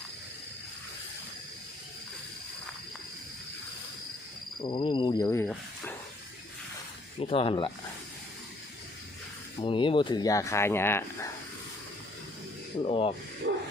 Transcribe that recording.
โอ้มีหมูเดียวอยู่ครับ มีเท่าหันละ หมูนี้บ่ถือยาคาหญ้า มันออก